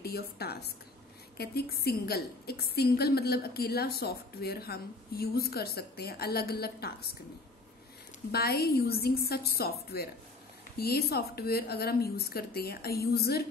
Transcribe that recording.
Of task. कहते हैं एक सिंगल मतलब अकेला सॉफ्टवेयर हम यूज कर सकते हैं अलग अलग टास्क में। By using such software, ये सॉफ्टवेयर अगर हम यूज करते हैं, अ यूजर।